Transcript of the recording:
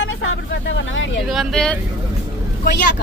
இது வந்து கொய்யாக்கா.